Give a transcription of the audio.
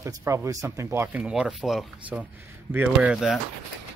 It's probably something blocking the water flow, so be aware of that.